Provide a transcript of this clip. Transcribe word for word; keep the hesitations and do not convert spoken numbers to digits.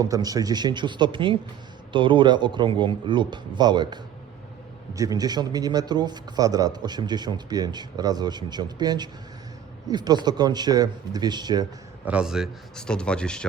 Kątem sześćdziesięciu stopni, to rurę okrągłą lub wałek dziewięćdziesiąt milimetrów, kwadrat osiemdziesiąt pięć razy osiemdziesiąt pięć i w prostokącie dwieście razy sto dwadzieścia.